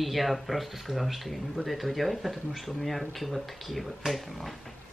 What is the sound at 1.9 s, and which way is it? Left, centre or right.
Speech, centre.